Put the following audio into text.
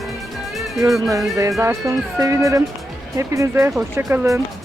Yorumlarınızı yazarsanız sevinirim. Hepinize hoşça kalın.